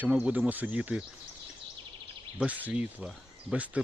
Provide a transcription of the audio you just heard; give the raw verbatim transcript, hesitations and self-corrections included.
Що ми будемо сидіти без світла, без тепла.